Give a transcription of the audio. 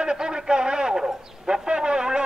Pública é un logro, do pobo é un logro.